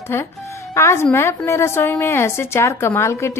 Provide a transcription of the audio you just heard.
है। आज मैं अपने रसोई में ऐसे चार कमाल के।